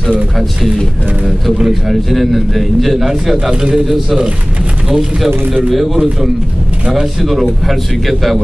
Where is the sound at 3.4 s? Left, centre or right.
Right.